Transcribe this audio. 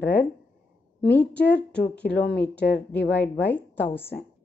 Meter to kilometer divide by 1000.